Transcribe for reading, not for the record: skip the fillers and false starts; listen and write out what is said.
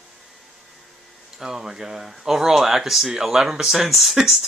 Oh my god. Overall accuracy, 11%, 16.